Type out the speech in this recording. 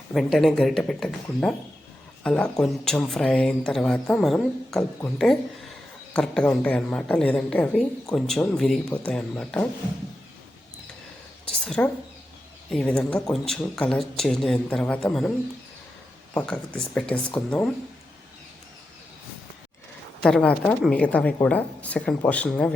వెంటనే గరిటె పెట్టకుండా అలా కొంచెం ఫ్రై అయిన తర్వాత మనం కలుపుకుంటే కరెక్ట్గా ఉంటాయి అన్నమాట. లేదంటే అవి కొంచెం విరిగిపోతాయి అన్నమాట. చూసారా, ఈ విధంగా కొంచెం కలర్ చేంజ్ అయిన తర్వాత మనం పక్కకు తీసి పెట్టేసుకుందాం. తర్వాత మిగతావి కూడా సెకండ్ పోర్షన్గా.